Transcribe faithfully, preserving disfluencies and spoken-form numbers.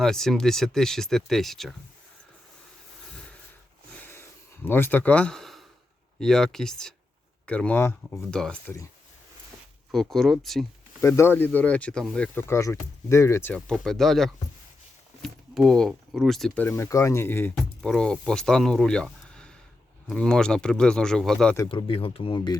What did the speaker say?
На сімдесяти шести тисячах. Ось така якість керма в Дастері. По коробці. Педалі, до речі, там, як то кажуть, дивляться по педалях, по ручці перемикання і по, по стану руля. Можна приблизно вже вгадати пробіг автомобіля.